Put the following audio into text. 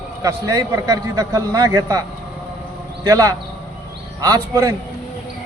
कसल्याही प्रकारची दखल न घेता त्याला आजपर्यंत.